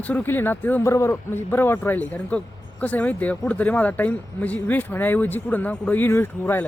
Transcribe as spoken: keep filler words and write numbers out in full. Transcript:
सुरू केली ना, ते बरोबर म्हणजे बरं वाटू राहिले. कारण क- कसं आहे माहिती आहे का, कुठंतरी माझा टाईम म्हणजे वेस्ट होण्याऐवजी कुठं ना कुठं इन्व्हेस्ट होऊ राहिला.